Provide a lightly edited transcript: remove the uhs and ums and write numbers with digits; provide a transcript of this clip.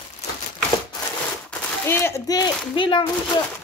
Et des mélanges.